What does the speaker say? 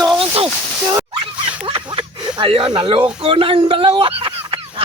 Ayun, naloko na ang dalawa.